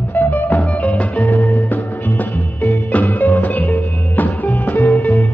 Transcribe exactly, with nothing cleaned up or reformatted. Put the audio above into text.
(no speech)